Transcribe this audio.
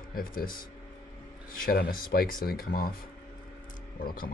If this shed on the spikes doesn't come off, or it'll come